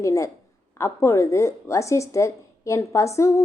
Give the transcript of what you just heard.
அப்பொழுது வசிஷ்டர், என் பசுவும்.